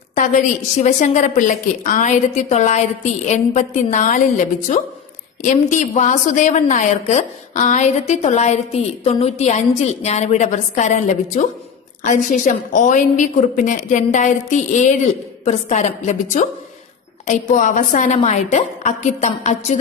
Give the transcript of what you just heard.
തകഴി ശിവശങ്കരപ്പിള്ളയ്ക്ക് 1984 ലഭിച്ചു. MT Vasudevan നായർക്ക് 1995 ജ്ഞാനപീഠ പുരസ്കാരം ലഭിച്ചു. അതിനുശേഷം ONV കുറുപ്പിന് 2007 പുരസ്കാരം ലഭിച്ചു. ഇപ്പോ അവസാനമായിട്ട് അക്കിത്തം അച്യുത